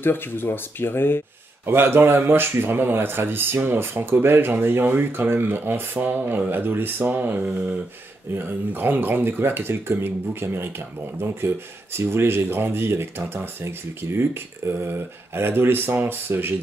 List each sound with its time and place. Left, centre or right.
0.0 s speech: left
1.7 s speech: right